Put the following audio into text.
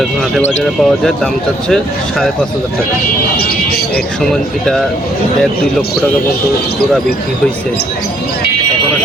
এখন হাটে বাজারে পাওয়া যায়, দাম চাচ্ছে ৫,৫০০ টাকা। এক সময় এটা ১.৫-২ লক্ষ টাকা পর্যন্ত জোড়া বিক্রি হয়েছে। এখন।